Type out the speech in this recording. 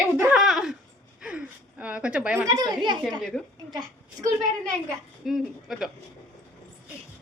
వద్దురా. కొంచెం భయం అనిపిస్తుంది, ఇంకేం లేదు. ఇంకా స్కూల్ పేరు ఇంకా. వద్దు.